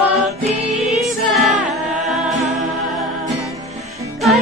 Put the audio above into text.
Pisa.